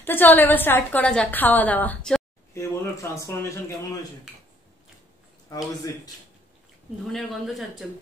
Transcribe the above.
তো চলো এবার স্টার্ট করা যাক খাওয়া দাওয়া। কে বলো ট্রান্সফরমেশন কেমন হয়েছে? How is it? ধনের গন্ধ ছাড়ছে।